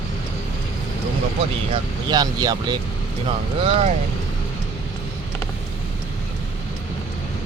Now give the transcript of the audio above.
หลุมก็พอดีครับย่านเหยียบเหล็กพี่น้องเอ้ย